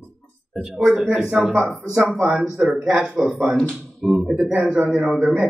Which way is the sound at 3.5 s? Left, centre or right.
Centre.